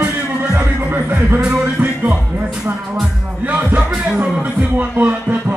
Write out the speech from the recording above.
Believe me, brother, big up yourself, you don't know the thing go. Yes, man, I want love. Yo, drop me next one, let me sing one more and pepper.